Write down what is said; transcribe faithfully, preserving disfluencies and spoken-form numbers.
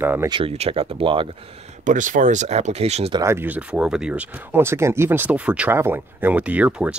Uh, make sure you check out the blog. But as far as applications that I've used it for over the years, once again, even still for traveling and with the airports.